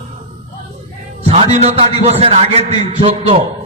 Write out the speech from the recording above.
স্বাধীনতা দিবসের আগের দিন 14।